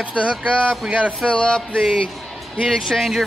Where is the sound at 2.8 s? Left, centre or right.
Centre.